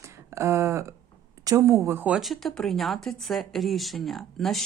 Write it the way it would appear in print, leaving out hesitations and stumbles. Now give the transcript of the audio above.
Чому ви хочете прийняти це рішення? На